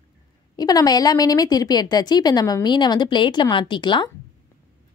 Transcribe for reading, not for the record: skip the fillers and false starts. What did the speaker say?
இப்போ நம்ம எல்லா மீனுமே திருப்பி எடுத்தாச்சு. இப்போ நம்ம மீனை வந்து பிளேட்டில் மாற்றிக்கலாம்.